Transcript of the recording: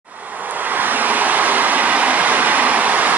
(no speech)